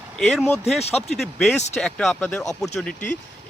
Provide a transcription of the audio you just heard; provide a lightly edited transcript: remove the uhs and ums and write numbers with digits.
এর মধ্যে সবচেয়ে বেস্ট একটা আপনাদের অপরচুনিটি।